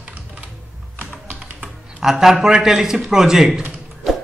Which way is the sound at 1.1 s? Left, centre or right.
Right.